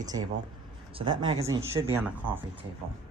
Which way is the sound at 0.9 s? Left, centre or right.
Centre.